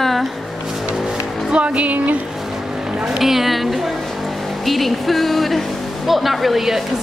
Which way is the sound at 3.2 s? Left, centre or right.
Centre.